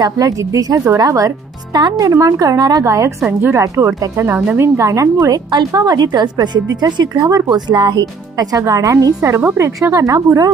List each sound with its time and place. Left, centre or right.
0.0 s speech: right
2.8 s speech: right